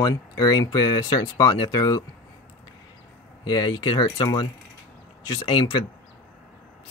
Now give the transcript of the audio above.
Or aim for a certain spot in the throat. Yeah, you could hurt someone. Just aim for.